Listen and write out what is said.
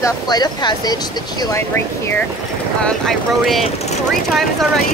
The Flight of Passage, the queue line right here. I rode it 3 times already.